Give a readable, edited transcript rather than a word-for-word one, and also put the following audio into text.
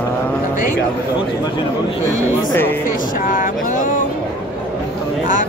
Tá vendo? Isso, fechar a mão.